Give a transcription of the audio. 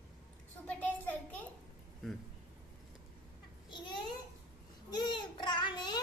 Super டேஸ்ட்ல இருக்கு. இது பிரானு.